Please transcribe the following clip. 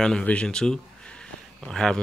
Venom Vision 2. I have